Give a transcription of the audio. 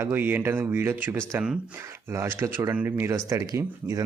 ఏంటనేది వీడియో చూపిస్తాను, లాస్ట్లో చూడండి మీరు వస్తాడికి.